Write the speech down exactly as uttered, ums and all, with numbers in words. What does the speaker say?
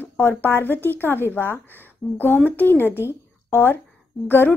और पार्वती का विवाह गोमती नदी और गरुड़।